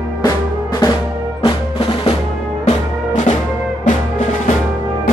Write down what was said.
(no speech)